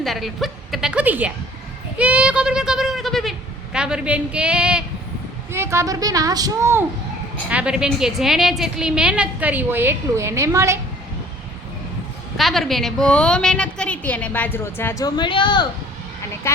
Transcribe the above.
અંદર એટલે ફૂક કરતા કૂદી ગયા. એ કાબરબેન, કાબરબેન, કાબરબેન, કાબરબેન કે, એ કાબરબેન, આ શું? કાબરબેન કે, જેણે જેટલી મહેનત કરી હોય એટલું એને મળે. કાબરબેને બહુ મહેનત કરી હતી, એને બાજરો ઝાઝો મળ્યો અને.